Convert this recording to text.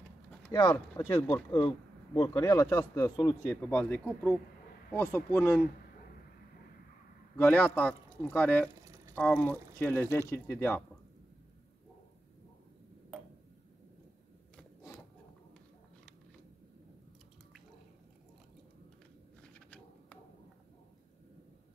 Iar acest borcanel, această soluție pe bază de cupru, o să o pun în găleata în care am cele 10 litri de apă.